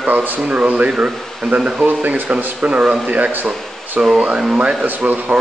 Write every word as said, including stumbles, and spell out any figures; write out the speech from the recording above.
Out sooner or later, and then the whole thing is gonna spin around the axle. So I might as well